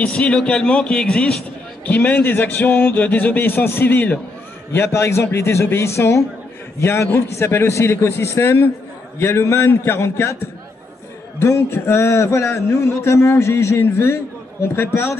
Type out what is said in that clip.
Ici, localement, qui existent, qui mènent des actions de désobéissance civile. Il y a par exemple les désobéissants, il y a un groupe qui s'appelle aussi l'écosystème, il y a le MAN 44. Donc voilà, nous, notamment au GIGNV, on prépare